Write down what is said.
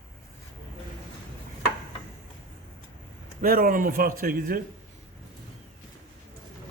Ver oğlum ufak çekici.